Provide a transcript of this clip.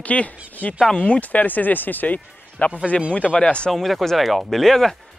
Aqui, que tá muito fera esse exercício aí. Dá pra fazer muita variação, muita coisa legal, beleza?